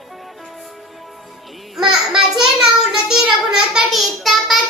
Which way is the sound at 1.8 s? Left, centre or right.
Centre.